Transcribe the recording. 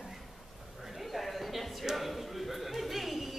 Very nice. Yeah, it's really good.